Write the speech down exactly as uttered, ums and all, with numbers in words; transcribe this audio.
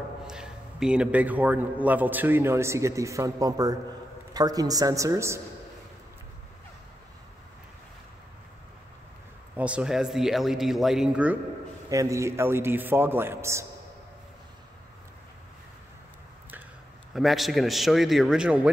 Being a Bighorn level two, you notice you get the front bumper parking sensors. Also has the L E D lighting group and the L E D fog lamps. I'm actually gonna show you the original window.